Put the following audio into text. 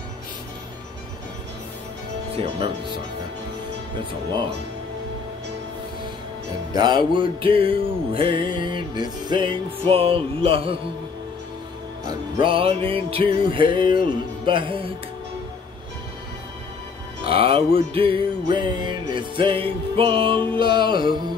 See, I remember the song. Huh? That's so long. And I would do anything for love. I'd run into hell and back. I would do anything for love.